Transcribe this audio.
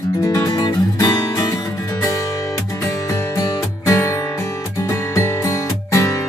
(no speech)